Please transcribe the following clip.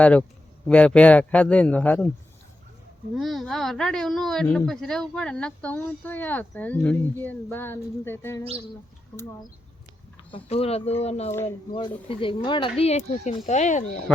સારું, બે પેરા ખાધું ને તો સારું. આવા રડ્યું ન હોય એટલે પછી રહેવું પડે, નક તો હું તો આવતો અંજળી ગયા ને બા ને બધા 3000 આવે. પણ ઢોરા દોવાના હોય ને મોડું થઈ જાય, મોડા દી છે તો આયા નહીં.